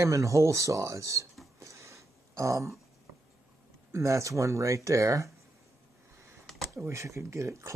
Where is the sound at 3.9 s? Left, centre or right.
Right.